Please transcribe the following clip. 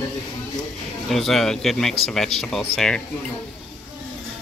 There's a good mix of vegetables there.